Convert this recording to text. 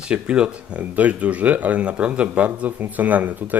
Pilot dość duży, ale naprawdę bardzo funkcjonalny. Tutaj